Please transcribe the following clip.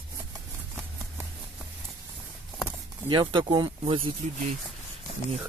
Я в таком возить людей не